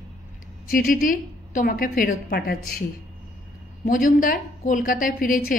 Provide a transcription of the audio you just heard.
চিঠিটি তোমাকে ফেরত পাঠাচ্ছি। মজুমদার কলকাতায় ফিরেছেন।